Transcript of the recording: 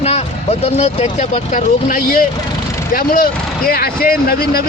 बदलणं त्यांच्या बदचा रोग नाही आहे. त्यामुळं ते असे नवीन नवीन.